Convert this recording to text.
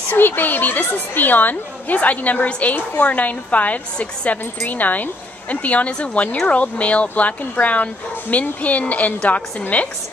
Sweet baby, this is Theon. His ID number is A4956739, and Theon is a 1-year-old male black and brown Min Pin and Dachshund mix.